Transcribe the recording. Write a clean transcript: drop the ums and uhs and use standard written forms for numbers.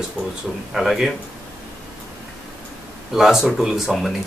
చేసుకోవచ్చు. అలాగే లాసో టూల్కి సంబంధించి.